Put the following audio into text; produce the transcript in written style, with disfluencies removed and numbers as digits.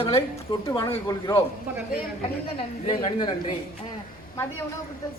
தொட்டு வணங்கிக் கொள்கிறோம். இதயம் கனிந்த நன்றி. இதயம் கனிந்த நன்றி. மதிய உணவு கொடுத்த.